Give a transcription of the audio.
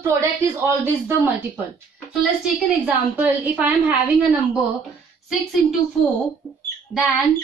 Product is always the multiple. So let's take an example. If I am having a number 6 into 4, then